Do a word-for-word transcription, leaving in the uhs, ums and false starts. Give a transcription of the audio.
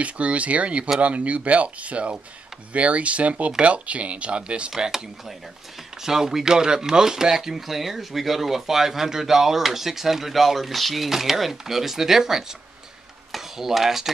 Screws here, and you put on a new belt. So very simple belt change on this vacuum cleaner. So we go to most vacuum cleaners, we go to a five hundred dollar or six hundred dollar machine here, and notice the difference. Plastic.